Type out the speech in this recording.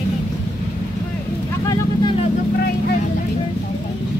Akala ko talaga Friday, ano na Thursday.